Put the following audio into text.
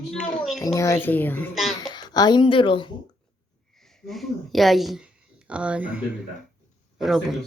안녕하세요. 아, 힘들어. 야, 안 됩니다. 여러분.